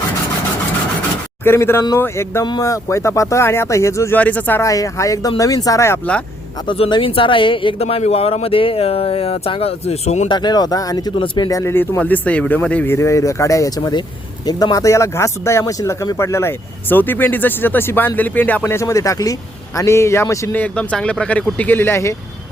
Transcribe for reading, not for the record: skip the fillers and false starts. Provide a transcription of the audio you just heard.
शेतकरी मित्रांनो, एकदम कोयता पातळ. आणि आता हे जो ज्वारीचा चारा आहे, हा एकदम नवीन चारा आहे आपला. आता जो नवीन चारा आहे, एकदम आम्ही वावरामध्ये चांगला सोंगून टाकलेला होता आणि तिथूनच पेंडी आणलेली आहे. तुम्हाला दिसतंय व्हिडिओमध्ये, हिरव्या हिरव्या काड्या याच्यामध्ये एकदम. आता याला घास सुद्धा या मशीनला कमी पडलेला आहे. चौथी पेंडी जशी तशी बांधलेली पेंडी आपण याच्यामध्ये टाकली आणि या मशीनने एकदम चांगल्या प्रकारे कुट्टी केलेली आहे.